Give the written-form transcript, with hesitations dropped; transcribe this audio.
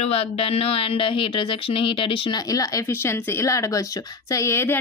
Work done and heat rejection, heat addition, ఇలా efficiency ఇలా అడగొచ్చు. సో ఏది